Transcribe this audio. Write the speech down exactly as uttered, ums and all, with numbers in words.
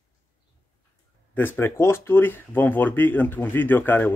Despre costuri vom vorbi într-un video care